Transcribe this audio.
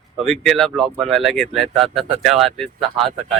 वीकडेला blog बनवायला घेतलाय. तर आता सध्या वाजले 6 सकाळी.